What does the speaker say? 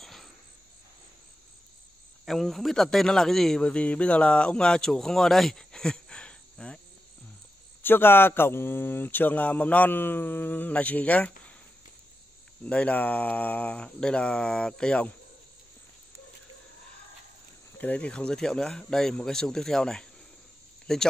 Em cũng không biết đặt tên nó là cái gì bởi vì bây giờ là ông chủ không có ở đây. Đấy. Trước cổng trường mầm non này chị nhé. Đây là cây hồng. Cái đấy thì không giới thiệu nữa. Đây một cái sung tiếp theo này. Lên chậu.